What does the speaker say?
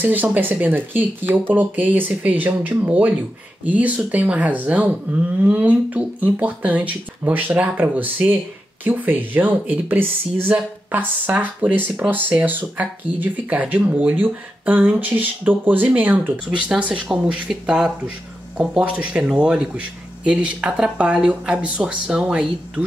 Vocês estão percebendo aqui que eu coloquei esse feijão de molho e isso tem uma razão muito importante. Mostrar para você que o feijão ele precisa passar por esse processo aqui de ficar de molho antes do cozimento. Substâncias como os fitatos, compostos fenólicos, eles atrapalham a absorção aí